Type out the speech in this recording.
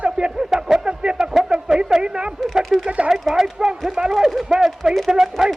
ต่างเบียดต่างคนต่างเสียดต่างคนต่างสีตีน้ำกระจุยกระจายสายฟ้องขึ้นมาด้วยแม่สีถนนชัย